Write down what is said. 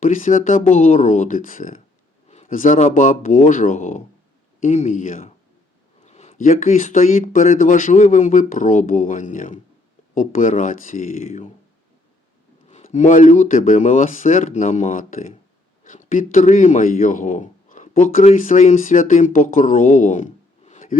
Пресвята Богородице, за раба Божого ім'я, який стоїть перед важливим випробуванням, операцією. Молю тебе, милосердна мати, підтримай його, покрий своїм святим покровом.